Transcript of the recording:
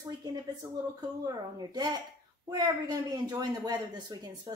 Weekend if it's a little cooler, on your deck, wherever you're going to be enjoying the weather this weekend. It's supposed